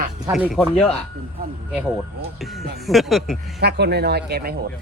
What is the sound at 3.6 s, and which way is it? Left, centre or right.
Speech, right.